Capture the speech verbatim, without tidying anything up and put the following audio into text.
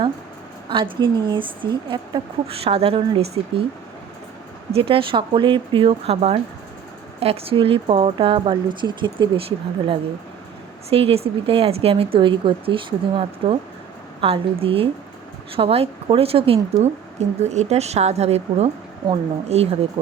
আজকে নিয়ে এসেছি একটা খুব সাধারণ রেসিপি, যেটা সকলের প্রিয় খাবার। অ্যাকচুয়ালি পরোটা বা লুচির ক্ষেত্রে বেশি ভালো লাগে। সেই রেসিপিটাই আজকে আমি তৈরি করছি, শুধুমাত্র আলু দিয়ে। সবাই করেছো কিন্তু কিন্তু এটার স্বাদ হবে পুরো অন্য এইভাবে।